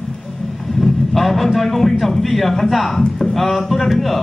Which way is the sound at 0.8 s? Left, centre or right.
Centre.